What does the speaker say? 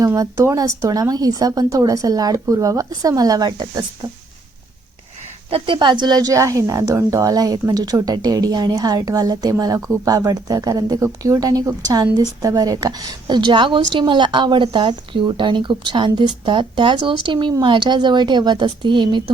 जेव्हा तो नसतो ना, मग हिचा पण थोडासा लाड पुरवावा असं मला वाटत असतं. तर ते बाजूला जे आहे ना दोन डॉल आहेत, म्हणजे छोटा टेडी आणि हार्टवाला, ते मला खूप आवडतं, कारण ते खूप क्यूट आणि खूप छान दिसतं बरे का. तर ज्या गोष्टी मला आवडतात, क्यूट आणि खूप छान दिसतात, त्याच गोष्टी मी माझ्याजवळ ठेवत असते, हे मी.